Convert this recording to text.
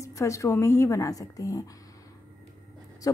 First row में ही बना सकते हैं।